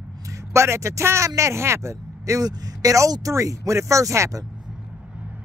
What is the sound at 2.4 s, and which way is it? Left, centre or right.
Speech, right.